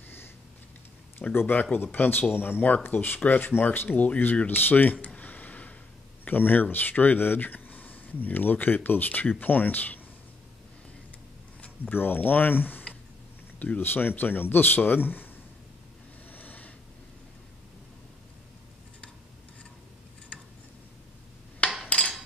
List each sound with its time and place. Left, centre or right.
1.3 s speech: left
1.6 s speech: left
5.0 s a sound: left
6.2 s speech: left
11.6 s speech: left
16.3 s snort: left
20.3 s tick-tock: left
21.8 s cutlery: left